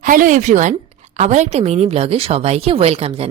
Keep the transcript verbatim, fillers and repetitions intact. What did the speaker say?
Hello everyone, আবার একটা mini ব্লগে সবাইকে welcome জানাই।